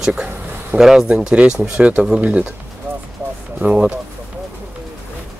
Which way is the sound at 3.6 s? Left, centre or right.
Centre.